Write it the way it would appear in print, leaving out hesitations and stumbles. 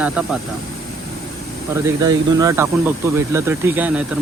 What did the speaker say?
आता पाहता परत एकदा एक दोन वेळा टाकून बघतो, भेटलं तर ठीक आहे, नाही तर.